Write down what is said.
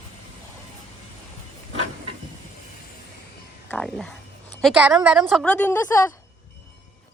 काढलं. हे कॅरम वॅरम सगळं देऊन दे सर.